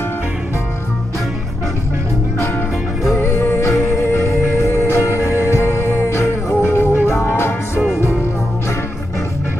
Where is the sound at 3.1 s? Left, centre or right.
Left.